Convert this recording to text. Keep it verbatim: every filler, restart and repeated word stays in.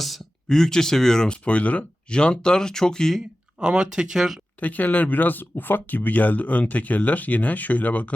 Büyükçe seviyorum spoiler'ı. Jantlar çok iyi ama teker tekerler biraz ufak gibi geldi, ön tekerler. Yine şöyle bakın.